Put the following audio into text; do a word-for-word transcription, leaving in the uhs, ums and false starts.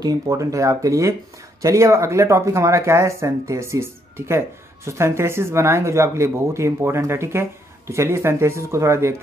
Important है आपके लिए। चलिए अब अगला टॉपिक हमारा क्या है, सिंथेसिस, ठीक है। सो सिंथेसिस बनाएंगे जो आपके लिए बहुत ही इंपॉर्टेंट है, ठीक है। तो चलिए सिंथेसिस को थोड़ा देखते।